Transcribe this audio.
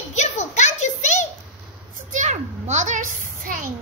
Beautiful, can't you see? So their mother saying.